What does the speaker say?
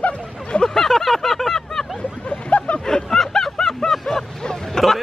どれ。